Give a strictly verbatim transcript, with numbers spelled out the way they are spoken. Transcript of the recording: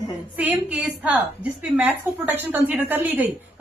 Same case था जिसपे maths को प्रोटेक्शन कंसीडर कर ली गई।